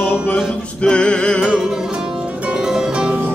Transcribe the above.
Ao beijo dos teus.